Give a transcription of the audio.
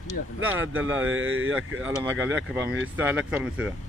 لا الدلال على ما قال يكرم، يستاهل أكثر من كذا.